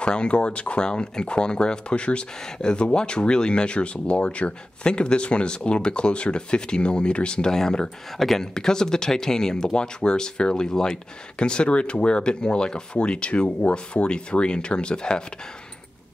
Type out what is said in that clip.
Crownguard's crown and chronograph pushers, the watch really measures larger. Think of this one as a little bit closer to 50 millimeters in diameter. Again, because of the titanium, the watch wears fairly light. Consider it to wear a bit more like a 42 or a 43 in terms of heft.